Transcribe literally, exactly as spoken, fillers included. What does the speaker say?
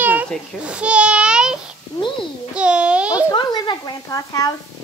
Take care of it. Me. Let's go live at Grandpa's house.